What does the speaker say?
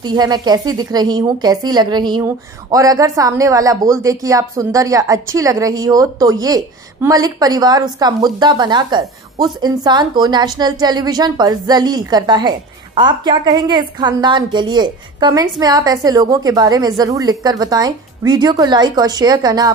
है मैं कैसी दिख रही हूँ, कैसी लग रही हूँ, और अगर सामने वाला बोल दे कि आप सुंदर या अच्छी लग रही हो तो ये मलिक परिवार उसका मुद्दा बनाकर उस इंसान को नेशनल टेलीविजन पर जलील करता है। आप क्या कहेंगे इस खानदान के लिए? कमेंट्स में आप ऐसे लोगों के बारे में जरूर लिखकर बताएं। वीडियो को लाइक और शेयर करना।